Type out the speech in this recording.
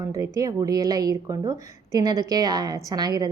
ಒಂದು ರೀತಿ ಹುಳಿಯೆಲ್ಲ ಹೀರ್ಕೊಂಡು ತಿನ್ನೋದಕ್ಕೆ ಚೆನ್ನಾಗಿರೋದು.